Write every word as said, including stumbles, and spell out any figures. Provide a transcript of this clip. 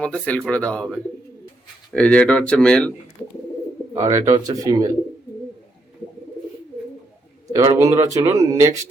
মধ্যে সেল করে দেওয়া হবে। এই যে এটা হচ্ছে মেল আর এটা হচ্ছে ফিমেল। এবার বন্ধুরা, চলুন নেক্সট।